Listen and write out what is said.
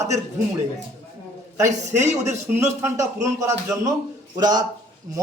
রাতের ঘুম উড়ে গেছে। তাই সেই ওদের শূন্যস্থানটা পূরণ করার জন্য ওরা।